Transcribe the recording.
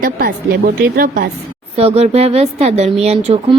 તપાસ, લેબોરેટરી તપાસ. સગર્ભાવસ્થા દરમિયાન જોખમ.